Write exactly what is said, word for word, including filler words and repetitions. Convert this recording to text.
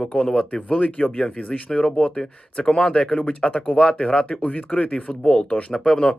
Виконувати великий об'єм фізичної роботи. Це команда, яка любить атакувати, грати у відкритий футбол. Тож, напевно,